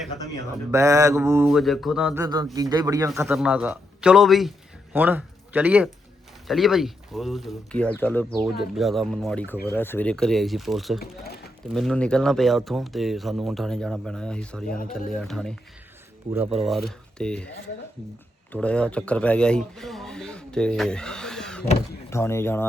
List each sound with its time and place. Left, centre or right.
0.7 s a man's voice: centre
11.0 s speech: left
11.7 s speech: centre
16.6 s speech: centre
18.5 s speech: centre